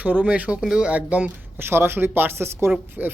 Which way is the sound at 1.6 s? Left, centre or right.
Right.